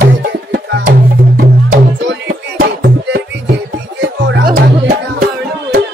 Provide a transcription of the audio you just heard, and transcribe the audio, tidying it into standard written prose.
जय जय विकास। चोली भीजे चुंदर भीजे भीजे मोरा अंगना।